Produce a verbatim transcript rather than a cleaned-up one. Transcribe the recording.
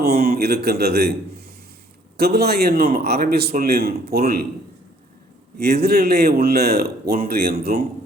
இருக்கின்றது. கிப்லா என்னும் அரபி சொல்லின் பொருள் எதிரிலே உள்ள ஒன்று என்றும்.